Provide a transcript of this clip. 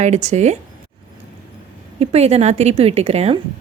ஆயிடுச்சு. இப்போ இதை நான் திருப்பி விட்டுக்கிறேன்.